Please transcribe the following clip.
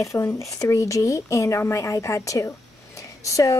iPhone 3G and on my iPad 2. So